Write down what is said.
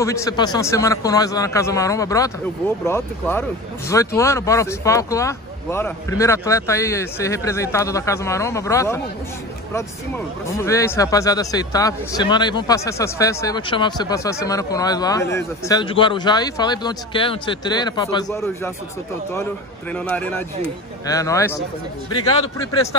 Convite você passar uma semana com nós lá na Casa Maromba, brota? Eu vou, broto, claro. 18 anos, bora pros palcos lá. Bora. Primeiro atleta aí a ser representado da Casa Maromba, brota? Vamos, broto sim, mano. Vamos ver aí se a rapaziada aceitar. Semana aí, vamos passar essas festas aí, vou te chamar pra você passar a semana com nós lá. Beleza. Você é de Guarujá aí? Fala aí pra onde você quer, onde você treina, Sou do Guarujá, sou de Santo Antônio, treino na Arena Gym. É nóis. Obrigado por emprestar.